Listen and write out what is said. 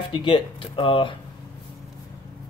To get.